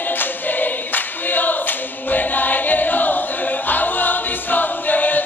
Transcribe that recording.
Day. We all sing when I get older, I will be stronger.